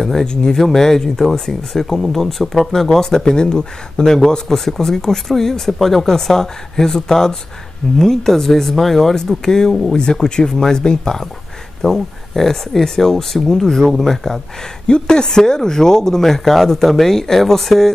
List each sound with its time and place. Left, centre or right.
0.0 s speech: centre
14.9 s speech: centre